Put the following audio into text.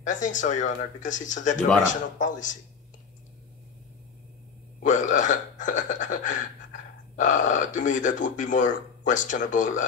I think so, Your Honor, because it's a declaration of policy. Well, to me, that would be more questionable.